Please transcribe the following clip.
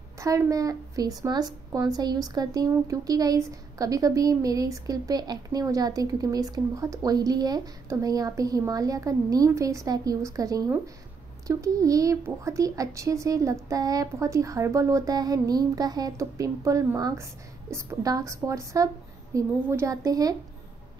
Third, मैं face mask कौन सा यूज़ करती हूँ, क्योंकि गाइज़ कभी कभी मेरे स्किन पे एक्ने हो जाते हैं क्योंकि मेरी स्किन बहुत ऑयली है, तो मैं यहाँ पे हिमालय का नीम face pack use कर रही हूँ, क्योंकि ये बहुत ही अच्छे से लगता है, बहुत ही हर्बल होता है, नीम का है तो pimple marks, dark spot सब रिमूव हो जाते हैं।